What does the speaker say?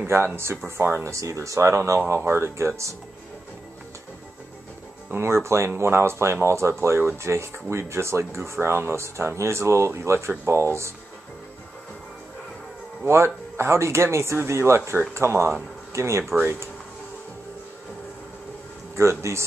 Gotten super far in this either, so I don't know how hard it gets. When I was playing multiplayer with Jake, we'd just like goof around most of the time. Here's the little electric balls. What? How'd he get me through the electric? Come on. Give me a break. Good. These